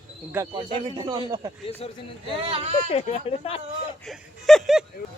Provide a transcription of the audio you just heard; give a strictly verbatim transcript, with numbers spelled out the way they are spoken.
ಈಗ ಕೊಟ್ಟೆ ಬಿಟ್ಟು ಒಂದು.